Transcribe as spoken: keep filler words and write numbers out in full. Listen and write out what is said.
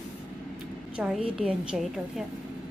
Cho ít điện chế rồi thế.